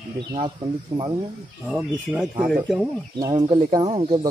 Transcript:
विश्वनाथ पंडित को मालूम है? हाँ, विश्वनाथ के लड़का हूँ। नहीं, उनका लेकर हूँ उनके।